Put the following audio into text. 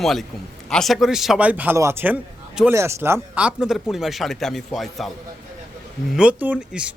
আলাইকুম, আশা করি সবাই ভালো আছেন। চলে আসলাম আপনাদের পূর্ণিমার শাড়িতে, আমি ফয়সাল। নতুন।